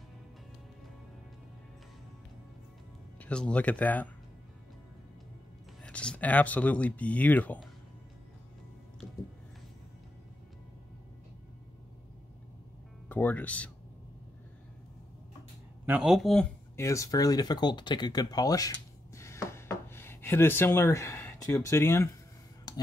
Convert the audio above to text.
Just look at that. It's just absolutely beautiful. Gorgeous. Now, opal is fairly difficult to take a good polish. It is similar to obsidian.